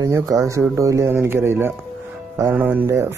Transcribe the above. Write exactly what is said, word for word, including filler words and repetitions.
കഴിഞ്ഞു. കാശ് കിട്ടുമോ ഇല്ലയോ എന്ന് എനിക്കറിയില്ല, കാരണം എന്റെ.